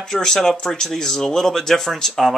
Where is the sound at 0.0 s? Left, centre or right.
Centre.